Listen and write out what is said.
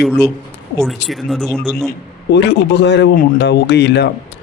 ഉള്ളൂ. ഒളിച്ചിരുന്നത് കൊണ്ടൊന്നും ഒരു ഉപകാരവും ഉണ്ടാവുകയില്ല.